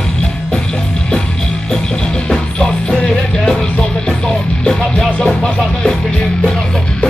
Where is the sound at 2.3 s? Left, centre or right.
Centre.